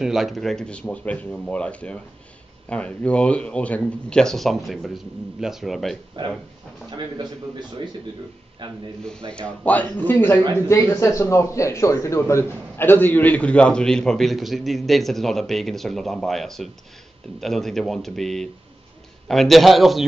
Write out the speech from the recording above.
You're likely to be correct. If it's small separation, you're more likely. I mean, you also can guess or something, but it's less reliable. But I mean, because it will be so easy to do, and it looks like a Well, the thing is, like, the data sets are not. Yeah, sure, you can do it, but I don't think you really could go out to real probability because the data set is not that big and it's certainly not unbiased. So I don't think they want to be. I mean, they have often.